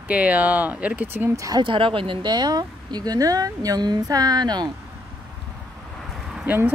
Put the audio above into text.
볼게요. 이렇게 지금 잘 자라고 있는데요. 이거는 영산홍.